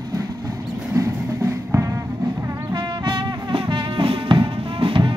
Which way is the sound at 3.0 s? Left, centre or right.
Right.